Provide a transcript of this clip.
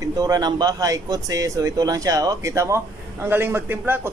Pintura ng bahay, kotse. So ito lang siya. Oh, kita mo? Ang galing magtimpla.